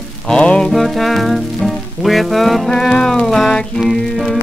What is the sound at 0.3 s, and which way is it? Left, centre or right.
Music, centre.